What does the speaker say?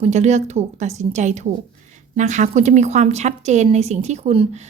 คุณจะเลือกถูกตัดสินใจถูกนะคะ คุณจะมีความชัดเจนในสิ่งที่คุณ